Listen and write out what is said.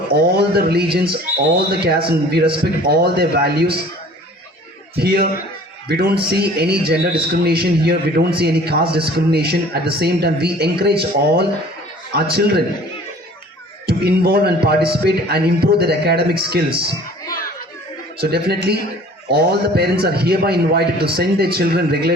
All the religions, all the castes, and we respect all their values. Here, we don't see any gender discrimination. Here, we don't see any caste discrimination. At the same time, we encourage all our children to involve and participate and improve their academic skills. So definitely, all the parents are hereby invited to send their children regularly.